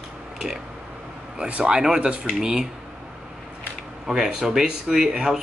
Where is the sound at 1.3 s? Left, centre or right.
Right.